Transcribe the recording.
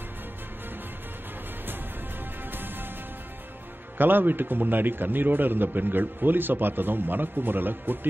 கலா வீட்டுக்கு முன்னாடி கண்ணீரோட இருந்த பெண்கள் போலீஸை பார்த்ததும் மனக்குமுறலை கொட்டி.